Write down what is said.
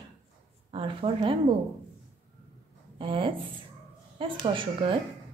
R for rainbow. S, S for sugar.